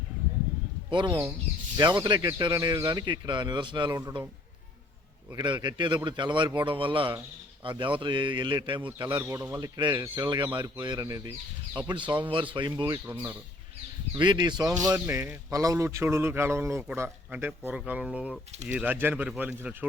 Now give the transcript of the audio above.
పూర్వం దేవతలే కట్టారనే దానికి ఇక్కడ నిదర్శనాలు ఉండడం, ఇక్కడ కట్టేటప్పుడు తెల్లవారిపోవడం వల్ల ఆ దేవతలు వెళ్ళే టైము తెల్లారిపోవడం వల్ల ఇక్కడే శిలలుగా మారిపోయారు అనేది. అప్పుడు స్వామివారు స్వయంభూ ఇక్కడ ఉన్నారు. వీరిని స్వామివారిని పల్లవులు చోళులు కాలంలో కూడా, అంటే పూర్వకాలంలో ఈ రాజ్యాన్ని పరిపాలించిన చోళులు.